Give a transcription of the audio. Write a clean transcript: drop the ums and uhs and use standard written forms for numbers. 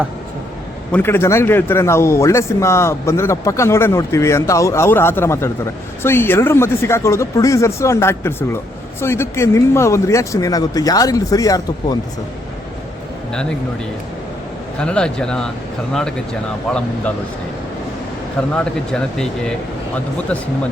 ಒಂದ್ ಕಡೆ ಜನಗಳು ಹೇಳ್ತಾರೆ, ನಾವು ಒಳ್ಳೆ ಸಿನಿಮಾ ಬಂದರೆ ನಾವು ಪಕ್ಕ ನೋಡೇ ನೋಡ್ತೀವಿ ಅಂತ. ಅವ್ರು ಆ ಥರ ಮಾತಾಡ್ತಾರೆ. ಸೊ ಈ ಎರಡರ ಮಧ್ಯೆ ಸಿಕ್ಕಾಕೊಳ್ಳೋದು ಪ್ರೊಡ್ಯೂಸರ್ಸು ಅಂಡ್ ಆ್ಯಕ್ಟರ್ಸ್ಗಳು. ಸೊ ಇದಕ್ಕೆ ನಿಮ್ಮ ಒಂದು ರಿಯಾಕ್ಷನ್ ಏನಾಗುತ್ತೆ? ಯಾರಿಲ್ಲಿ ಸರಿ, ಯಾರು ತಪ್ಪು ಅಂತ ಸರ್? ನನಗೆ ನೋಡಿ, ಕನ್ನಡ ಜನ, ಕರ್ನಾಟಕದ ಜನ ಭಾಳ ಮುಂದಾಲೋಚನೆ. ಕರ್ನಾಟಕ ಜನತೆಗೆ ಅದ್ಭುತ ಸಿನಿಮಾ.